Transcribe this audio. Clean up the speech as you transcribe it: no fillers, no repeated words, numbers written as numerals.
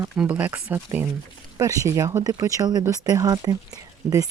Black Satin. Перші ягоди почали достигати. Десь.